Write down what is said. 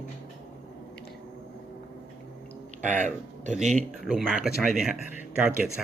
ตัวนี้ลุงมาก็ใช้เนี่ยฮะ